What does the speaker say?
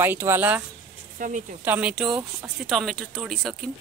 वाइटवाला tomato, अस्ति tomato तोडिसक्यौँ।